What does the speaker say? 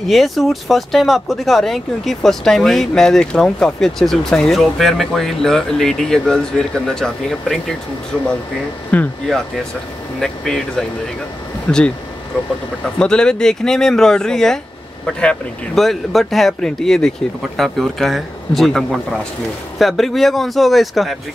ये suits first time आपको दिखा रहे हैं क्योंकि फर्स्ट टाइम ही मैं देख रहा हूँ, काफी अच्छे सूट्स हैं ये। जॉब वेयर में कोई लेडी या गर्ल्स वेयर करना चाहती हैं, प्रिंटेड सूट्स जो मांगते हैं, ये आते हैं सर। नेक पे डिजाइन रहेगा जी, प्रॉपर दुपट्टा, मतलब ये देखने में एम्ब्रॉयडरी है बट है प्रिंटेड, बट है प्रिंट। ये देखिए दुपट्टा प्योर का है जी, बॉटम कॉन्ट्रास्ट में। फैब्रिक भैया कौन सा होगा इसका? फैब्रिक।